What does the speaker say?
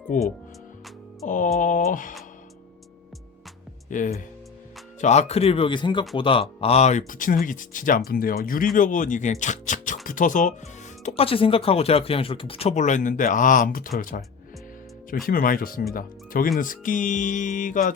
고, 예. 저 아크릴벽이 생각보다 붙이는 흙이 진짜 안 붙네요. 유리벽은 그냥 착착착 붙어서 똑같이 생각하고 제가 그냥 저렇게 붙여볼라 했는데 안 붙어요. 잘. 좀 힘을 많이 줬습니다. 저기는 습기가.